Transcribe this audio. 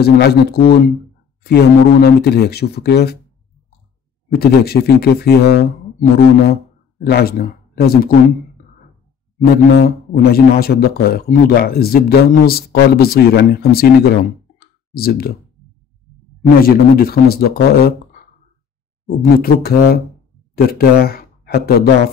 لازم العجنة تكون فيها مرونة مثل هيك. شوفوا كيف، مثل هيك، شايفين كيف فيها مرونة العجنة. لازم تكون مرنة ونعجنها 10 دقائق. نوضع الزبدة نصف قالب صغير، يعني 50 جرام زبدة. نعجن لمدة 5 دقائق وبنتركها ترتاح حتى تضاعف.